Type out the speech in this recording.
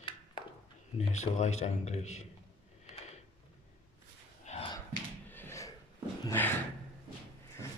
Ne, so reicht eigentlich. Ja.